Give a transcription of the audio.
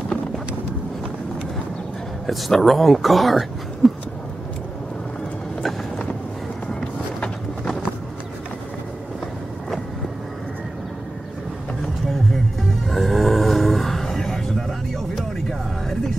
It's the wrong car. Je luistert naar Radio Veronica. Het is